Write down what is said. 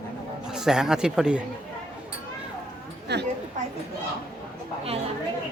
แสงอาทิตย์พอดี อ่ะ